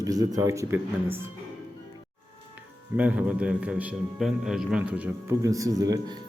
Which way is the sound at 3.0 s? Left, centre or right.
Centre.